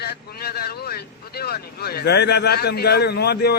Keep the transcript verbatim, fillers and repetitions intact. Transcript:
ગુનેગાર હોય તો દેવાની જોઈએ. જાહેરાત આતન ગાળ્યું ન દેવાય.